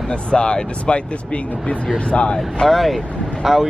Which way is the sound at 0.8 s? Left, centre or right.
Left.